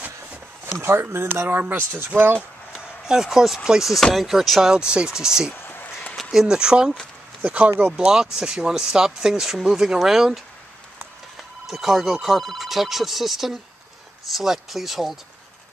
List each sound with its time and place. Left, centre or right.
0.7 s speech: right
1.5 s speech: right
1.8 s speech: right
2.0 s speech: right
2.7 s speech: centre
4.6 s speech: centre
5.5 s a sound: left
6.3 s speech: centre
7.4 s speech: right; by 10.4 s centre
11.6 s speech: centre